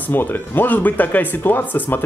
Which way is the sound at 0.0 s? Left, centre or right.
Left.